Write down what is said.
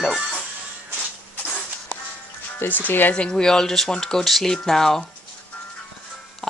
No. Basically, I think we all just want to go to sleep now.